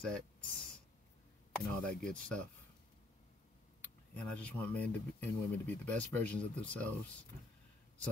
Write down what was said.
Sets and all that good stuff. And I just want men and women to be the best versions of themselves. So.